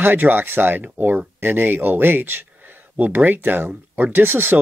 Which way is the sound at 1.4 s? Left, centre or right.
Right.